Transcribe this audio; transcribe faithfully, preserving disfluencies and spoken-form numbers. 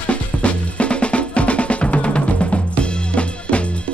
(no speech)